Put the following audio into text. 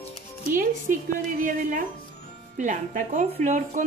Y el ciclo de vida de la planta con flor, con